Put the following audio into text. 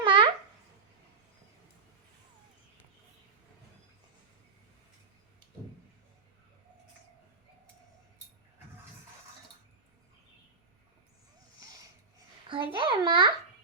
মা। হয়েছে মা।